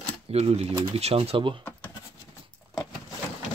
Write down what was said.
Görüldüğü gibi bir çanta bu.